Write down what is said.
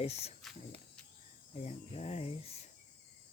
Guys. Ayan. Ayan guys.